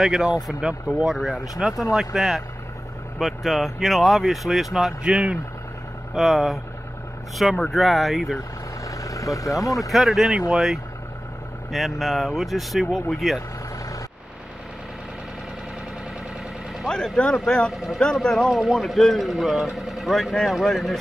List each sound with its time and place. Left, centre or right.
0.0 s speech: centre
6.1 s speech: centre
8.8 s vehicle: left
9.8 s speech: centre
16.8 s speech: centre
17.7 s speech: centre